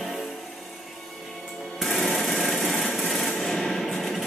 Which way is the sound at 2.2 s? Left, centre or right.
Centre.